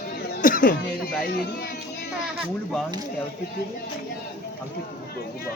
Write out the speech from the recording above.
ఏది బాయ్ ఏది? పూలు బాగుంది. ఎవరు పెట్టేది?